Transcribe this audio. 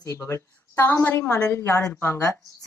செய்பவள். தாமரை மலரில் யார் இருப்பாங்க?